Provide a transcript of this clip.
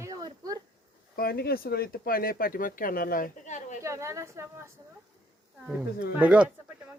भरपूर. पाणी काय सगळं इथं पाणी आहे, पाठीमाग कॅनाल आहे. कॅनल असल्यामुळे असेल ना. बघा. पाण्याचं पाठीमाग.